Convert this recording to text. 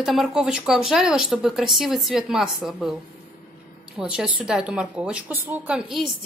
Эту морковочку обжарила, чтобы красивый цвет масла был. Вот, сейчас сюда эту морковочку с луком и